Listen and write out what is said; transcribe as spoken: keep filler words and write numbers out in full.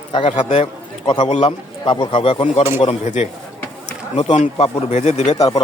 কাকার সাথে কথা বললাম, পাঁপড় খাবো এখন গরম গরম ভেজে, নতুন পাঁপড় ভেজে দিবে তারপর।